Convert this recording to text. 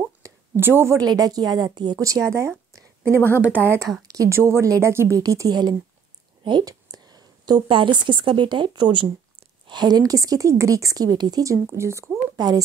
Jove और लेडा की याद आती है? कुछ याद आया? मैंने वहाँ बताया था कि जोव और लेडा की बेटी थी हेलन, राइट। तो पेरिस किसका बेटा है? ट्रोजन। हेलन किसकी थी? ग्रीक्स की बेटी थी, जिसको पेरिस।